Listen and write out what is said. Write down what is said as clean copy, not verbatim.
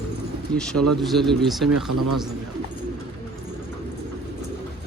İnşallah düzelir. Bilsem yakalamazdım ya.